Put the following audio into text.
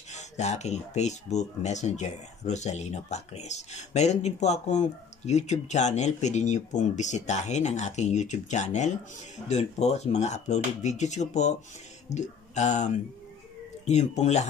Sa aking Facebook Messenger, Rosalino Pacres. Mayroon din po akong YouTube channel. Pwede niyo pong bisitahin ang aking YouTube channel. Doon po sa mga uploaded videos ko po. Yun pong lahat.